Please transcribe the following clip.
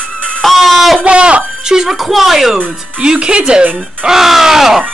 Oh, what? She's required. You kidding? Ah!